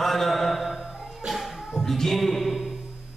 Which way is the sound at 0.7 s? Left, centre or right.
Right.